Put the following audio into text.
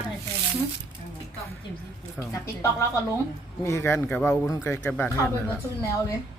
TikTok เราก็ลง มีคือกันกับว่าอุบลไกลกับบ้าน เข้าไปหมดทุกแนวเลย